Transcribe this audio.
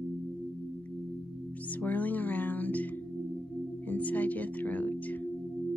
Swirling around inside your throat.